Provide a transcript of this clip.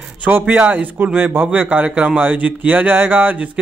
Sophia school में भव्य कार्यक्रम आयोजित किया जाएगा, जिसके।